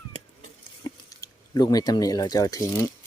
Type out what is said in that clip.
ลูกมีตำหนิเราจะเอาทิ้ง